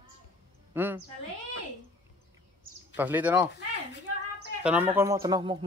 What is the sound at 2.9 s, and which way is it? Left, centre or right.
Speech, centre.